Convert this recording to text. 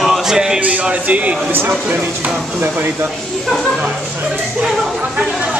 Superiority.